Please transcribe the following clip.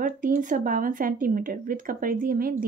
352 centimetre वृत्त का परिधि हमें।